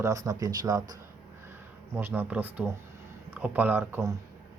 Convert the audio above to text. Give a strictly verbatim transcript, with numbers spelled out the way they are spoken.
Raz na pięć lat można po prostu opalarką.